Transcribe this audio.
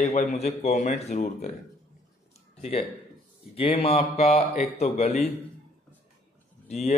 एक बार मुझे कमेंट ज़रूर करें, ठीक है। गेम आपका एक तो गली,